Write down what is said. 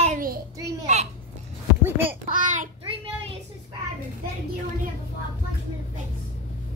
3 million. 3 million. 3 million subscribers. Better get on there before I punch him in the face.